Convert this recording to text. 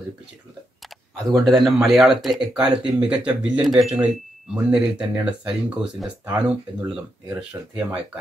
അവതരിപ്പിച്ചിട്ടുള്ളത്. അതുകൊണ്ട് തന്നെ മലയാളത്തിലെ എക്കാലത്തെയും മികച്ച വില്ലൻ വേഷങ്ങളിൽ മുൻനിരയിൽ തന്നെയാണ് സലീം ഗൗസിന്റെ സ്ഥാനവും എന്നുള്ളതും ഏറെ ശ്രദ്ധേയമായ കാര്യം.